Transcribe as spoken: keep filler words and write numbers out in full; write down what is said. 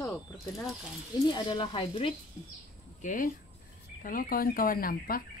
So, perkenalkan, ini adalah hybrid. Okey. Kalau kawan-kawan nampak,